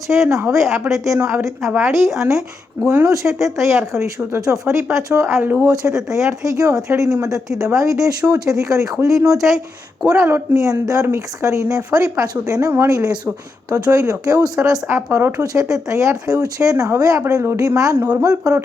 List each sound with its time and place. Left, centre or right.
0.1 s speech: right
5.6 s speech: right
14.8 s speech: right
15.3 s speech: right